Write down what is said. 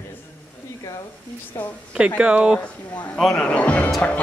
You go. You just go. Okay, go. If you want. Oh, no, no, I'm going to tuck